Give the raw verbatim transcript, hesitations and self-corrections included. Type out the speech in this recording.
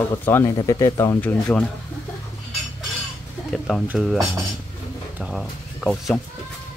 Có gió này thì biết tàu trừ rồi nè, thì tàu trừ cho cầu xong.